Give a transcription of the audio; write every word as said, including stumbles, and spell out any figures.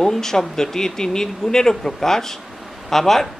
ওং শব্দটি এটি নির্গুণেরও প্রকাশ, আবার।